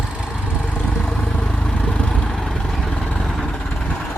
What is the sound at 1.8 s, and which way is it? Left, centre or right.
Vehicle, left.